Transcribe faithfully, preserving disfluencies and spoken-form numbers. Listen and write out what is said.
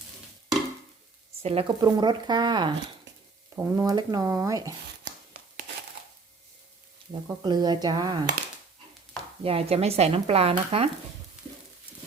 เสร็จแล้วก็ปรุงรสค่ะ ผงนัวเล็กน้อย แล้วก็เกลือจ้า ยายจะไม่ใส่น้ำปลานะคะ